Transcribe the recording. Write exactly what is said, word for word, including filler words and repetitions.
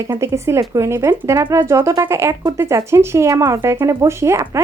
এখান থেকে সিলেক্ট করে নেবেন। দেন আপনারা যত টাকা অ্যাড করতে চাচ্ছেন সেই অ্যামাউন্টটা এখানে বসিয়ে আপনারা।